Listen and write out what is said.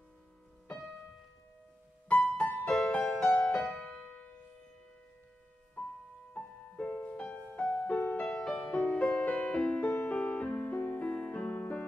(no speech)